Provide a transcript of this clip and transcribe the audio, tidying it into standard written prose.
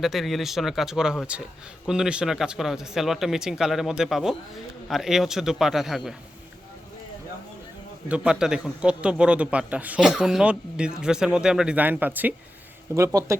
এটাতে রিয়েল স্টোনের কাজ করা হয়েছে, কুন্দন স্টোনের কাজ করা হয়েছে। সালোয়ারটা ম্যাচিং কালারের মধ্যে পাবো। আর এই হচ্ছে দোপাট্টা থাকবে। দোপাট্টা দেখুন কত বড় দোপাট্টা, সম্পূর্ণ ড্রেসের মধ্যে আমরা ডিজাইন পাচ্ছি। এগুলো প্রত্যেক।